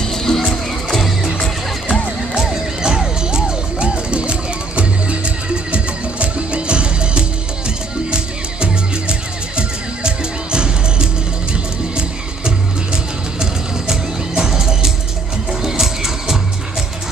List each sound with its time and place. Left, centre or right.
0.0 s music: centre
1.4 s music: left
2.5 s music: centre
12.4 s music: centre